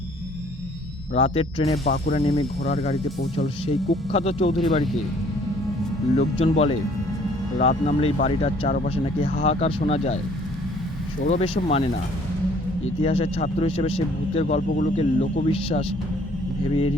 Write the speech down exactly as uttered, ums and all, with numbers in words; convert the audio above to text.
রাতের ট্রেনে বাঁকুড়া নেমে ঘোড়ার গাড়িতে পৌঁছাল সেই কুখ্যাত চৌধুরী বাড়িতে। লোকজন বলে, রাত নামলেই বাড়িটার চারপাশে নাকি হাহাকার শোনা যায়। সৌরভ এসব মানে না। ইতিহাসের ছাত্র হিসেবে সে ভূতের গল্পগুলোকে লোকবিশ্বাস ভেবে।